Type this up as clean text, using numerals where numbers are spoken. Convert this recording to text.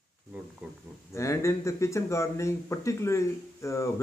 Good, good, good. And in the kitchen gardening, particularly.